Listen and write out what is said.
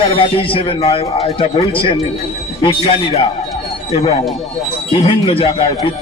হিসেবে নয়, এটা বলছেন বিজ্ঞানীরা এবং বিভিন্ন জায়গায়।